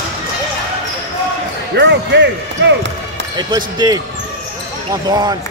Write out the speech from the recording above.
You're okay. Go. Hey, play some D. Come on, Vaughn.